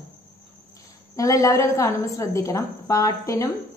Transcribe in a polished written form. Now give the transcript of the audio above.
നിങ്ങളെല്ലാവരും അത് കാണുമ്പോൾ ശ്രദ്ധിക്കണം. പാട്ടിനും